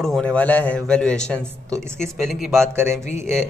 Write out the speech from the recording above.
होने वाला है वैल्यूएशंस। तो इसकी स्पेलिंग की बात करें VALUATIONS।